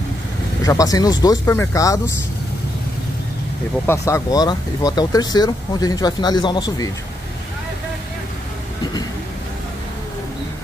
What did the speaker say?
Eu já passei nos dois supermercados. E vou passar agora e vou até o terceiro, onde a gente vai finalizar o nosso vídeo.